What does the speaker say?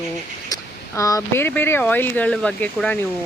ಬೇರೆ ಬೇರೆ ಆಯಿಲ್ಗಳ ಬಗ್ಗೆ ಕೂಡ ನೀವು.